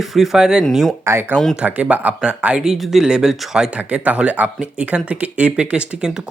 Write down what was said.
Free ফায়ারের new account থাকে বা আপনার আইডি যদি লেভেল 6 থাকে, তাহলে আপনি এখান থেকে এই প্যাকেজটি কিন্তু।